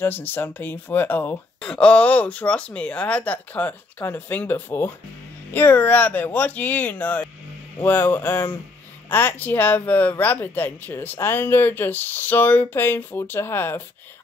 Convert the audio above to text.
Doesn't sound painful at all. Oh, trust me, I had that kind of thing before. You're a rabbit, what do you know? Well, I actually have rabbit dentures, and they're just so painful to have.